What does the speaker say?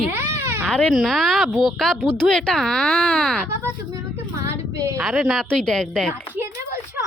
আরে না বোকা বুদ্ধু, এটা আখ। বাবা, তুমি আমাকে মারবে। আরে না, তুই দেখ দেখ। মাখিয়ে দে বলছো।